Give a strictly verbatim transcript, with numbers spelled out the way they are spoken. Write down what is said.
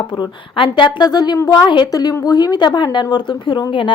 वापरून. आणि त्यातला जो लिंबू आहे तो लिंबूही मी त्या भांड्यांवरतून फिरून घेणार.